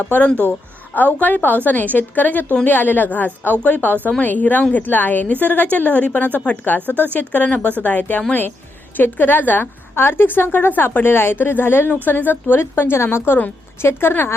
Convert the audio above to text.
परंतु अवकाळी पावसाने शेतकऱ्यांच्या तोंडी आलेला घास अवकाळी पावसामुळे हिरावून घेतला आहे. निसर्गाच्या लहरीपणाचा फटका सतत शेतकऱ्यांना बसत आहे. त्यामुळे शेतकरी राजा आर्थिक संकटात सापडलेला आहे. तरी झालेल्या नुकसानीचा त्वरित पंचनामा करून शेतकऱ्यांना.